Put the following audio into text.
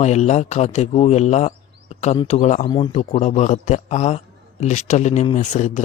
ಎಲ್ಲ ಖಾತೆಗೂ ಎಲ್ಲ ಕಂತುಗಳ ಅಮೌಂಟು ಕೂಡ ಬರುತ್ತೆ ಆ ಲಿಸ್ಟಲ್ಲಿ ನಿಮ್ಮ ಹೆಸರಿದ್ದರೆ.